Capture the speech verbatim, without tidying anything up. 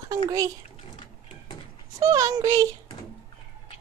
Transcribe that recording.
Hungry. So hungry.